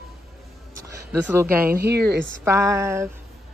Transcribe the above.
This little game here is $5.